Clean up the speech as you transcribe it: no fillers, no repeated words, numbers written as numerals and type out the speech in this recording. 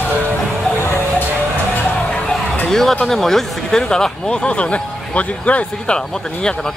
夕方ね、もう4時過ぎてるから、もうそろそろね、5時ぐらい過ぎたらもっと賑やかになって。